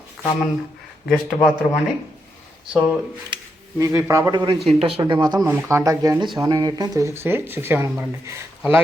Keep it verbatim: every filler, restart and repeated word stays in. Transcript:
Common guest bathroom అండి. So మీకు ఈ ప్రాపర్టీ గురించి ఇంట్రెస్ట్ ఉంటే మాత్రం మమ్మల్ని కాంటాక్ట్ చేయండి. Seven nine eight nine three six eight six seven number అండి. అలాగే.